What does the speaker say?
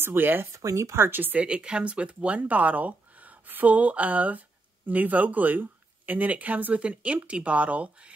When you purchase it, it comes with one bottle full of Nuvo glue, and then it comes with an empty bottle.